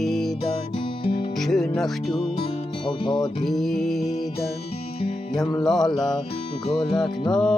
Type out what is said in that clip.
دیدن چو نختو خبا دیدن یم لالا گلک.